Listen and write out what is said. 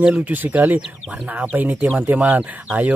Lucu sekali. Warna apa ini teman-teman? Ayo.